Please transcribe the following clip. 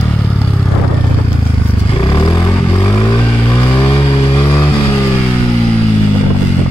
(no speech)